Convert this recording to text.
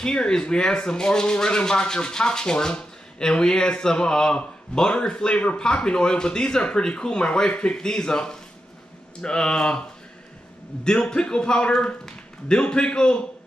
Here is we have some Orville Redenbacher popcorn, and we have some buttery flavor popping oil, but these are pretty cool. My wife picked these up. Dill pickle powder, dill pickle,